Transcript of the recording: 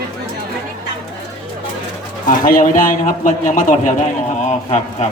ใครยังไม่ได้นะครับยังมาต่อแถวได้นะครับ อ๋อครับครับ